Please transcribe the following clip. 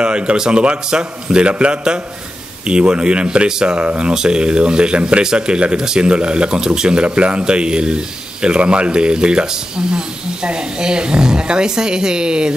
Encabezando Baxa de La Plata y bueno, y una empresa, no sé de dónde es la empresa, que es la que está haciendo la construcción de la planta y el ramal del gas. Está bien. La cabeza es de